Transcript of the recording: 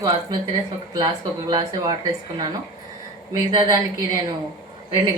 Basmati rice ఒక గ్లాస్కి ఒక గ్లాసు వాటర్ వేసుకున్నాను. మిగతా దానికి నేను 2.